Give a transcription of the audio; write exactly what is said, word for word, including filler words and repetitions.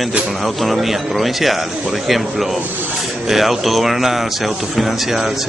Con las autonomías provinciales, por ejemplo, eh, autogobernarse, autofinanciarse.